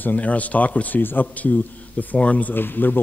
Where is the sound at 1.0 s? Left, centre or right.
Left.